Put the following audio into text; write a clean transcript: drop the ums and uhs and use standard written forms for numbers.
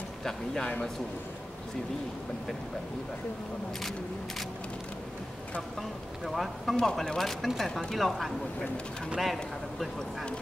จากนิยายมาสู่ซีรีส์มันเป็นแบบที่แบบประมาณนี้ ครับต้องแต่ว่าต้องบอกกันเลยว่าตั้งแต่ตอนที่เราอ่านบทกันครั้งแรกเลยครับแบบเปิดบทอ่าน